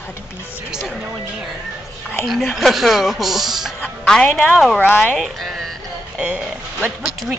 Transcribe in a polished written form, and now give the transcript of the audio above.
Hut Bistro. There's like no one here. I know. I know, right? What drink?